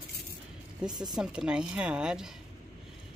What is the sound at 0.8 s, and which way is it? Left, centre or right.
Speech, centre.